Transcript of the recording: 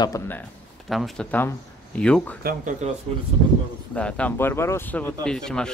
Западная, потому что там юг. Там как раз улица Барбаросса. Да, там Барбаросса, вот видите.